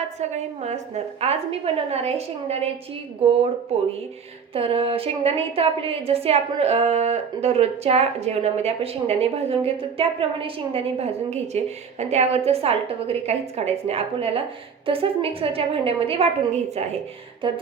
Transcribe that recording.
आज सगळे मस्त. आज मी बनवणार आहे शेंगदाण्याची गोड पोळी. तर शेंगदाणे इथं आपले जसे आपण दररोजच्या जेवणामध्ये आपण शेंगदाणे भाजून घेतो त्याप्रमाणे शेंगदाणे भाजून घ्यायचे आणि त्यावरचं साल्ट वगैरे काहीच काढायचं नाही. आपल्याला तसंच मिक्सरच्या भांड्यामध्ये वाटून घ्यायचं आहे. तर.